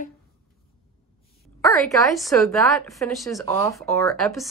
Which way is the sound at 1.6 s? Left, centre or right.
Centre.